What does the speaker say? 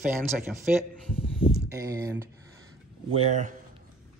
Fans I can fit and where.